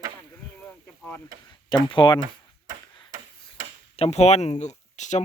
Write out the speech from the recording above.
ก็มีเมืองจำพร จำพร จำพร จำ